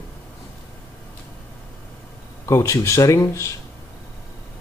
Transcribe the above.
Go to Settings.